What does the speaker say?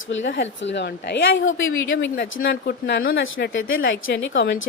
యూస్ఫుల్గా, హెల్ప్ఫుల్గా ఉంటాయి. I hope ఈ వీడియో మీకు నచ్చింది అనుకుంటున్నాను. నచ్చినట్టయితే లైక్ చేయండి, కామెంట్.